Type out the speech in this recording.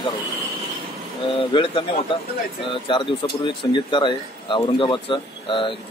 वेळ कमी होता. 4 दिवसापूर्वी एक संगीतकार आहे औरंगाबादचा.